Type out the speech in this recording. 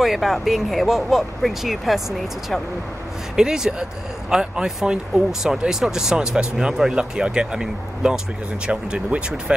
About being here? What brings you personally to Cheltenham? It is. I find all science. It's not just Science Festival. I mean, I'm very lucky. I mean, last week I was in Cheltenham doing the Wychwood